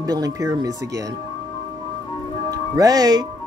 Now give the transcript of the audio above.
Building pyramids again. Ray!